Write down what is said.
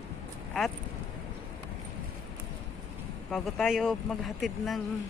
At bago tayo maghatid ng